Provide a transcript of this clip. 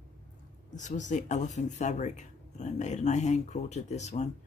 This was the elephant fabric that I made, and I hand quilted this one.